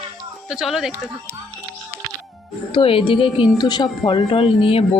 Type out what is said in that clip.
তো চলো দেখতে থাকো। তো এদিকে কিন্তু সব ফল টল নিয়ে।